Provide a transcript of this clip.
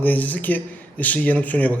Algılayıcısı ki ışığı yanıp sönüyor. Bakın.